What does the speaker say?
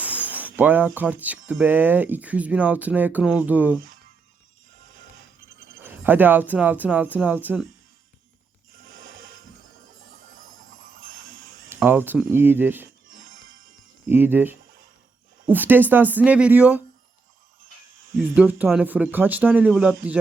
Bayağı kart çıktı be. 200 bin altına yakın oldu. Hadi altın altın altın altın. Altın iyidir. İyidir. Uf, destansı ne veriyor? 104 tane fırın. Kaç tane level atlayacak?